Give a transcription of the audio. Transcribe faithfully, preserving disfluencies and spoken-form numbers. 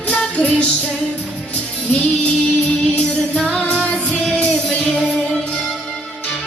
На крыше, мир на земле.